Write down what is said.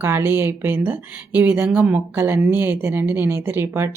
ఖాళీ అయిపోయిందో. ఈ విధంగా మొక్కలన్నీ అయితేనండి నేనైతే రిపోర్ట్.